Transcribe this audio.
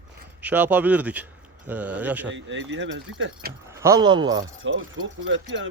Şey yapabilirdik. Yaşar. Eğleyemezdik de. Allah Allah. Tabii çok kuvvetli yani.